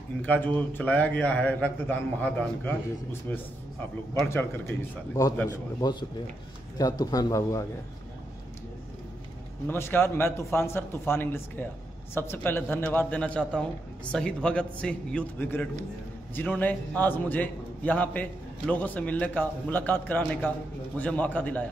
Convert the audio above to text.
इनका जो चलाया गया है रक्तदान महादान का, उसमें आप लोग बढ़ चढ़ करके हिस्सा लें। बहुत धन्यवाद, बहुत शुक्रिया। क्या तूफान बाबू आ गए। नमस्कार, मैं तूफान सर, तूफान इंग्लिश गया। सबसे पहले धन्यवाद देना चाहता हूँ शहीद भगत सिंह यूथ ब्रिगेड को, जिन्होंने आज मुझे यहाँ पे लोगों से मिलने का, मुलाकात कराने का मुझे मौका दिलाया।